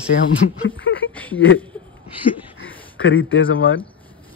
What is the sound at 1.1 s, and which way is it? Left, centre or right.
Speech, centre.